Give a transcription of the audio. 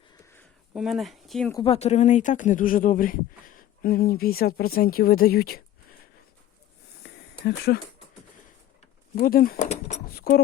У мене ті інкубатори, вони і так не дуже добрі. Вони мені 50% видають. Так що будемо скоро.